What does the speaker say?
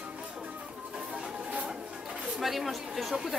Смотри, может, тут еще куда.